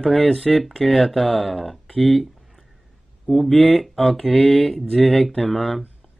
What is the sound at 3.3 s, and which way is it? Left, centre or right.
Speech, centre.